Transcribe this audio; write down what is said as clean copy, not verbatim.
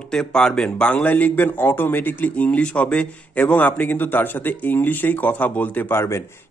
পারবেন। বাংলায় লিখবেন, অটোমেটিকলি ইংলিশ হবে এবং আপনি কিন্তু তার সাথে ইংলিশেই কথা বলতে পারবেন।